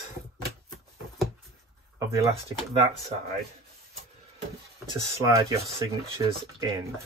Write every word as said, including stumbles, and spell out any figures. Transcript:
Of the elastic at that side to slide your signatures in.